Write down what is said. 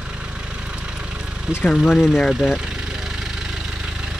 He's gonna run in there a bit.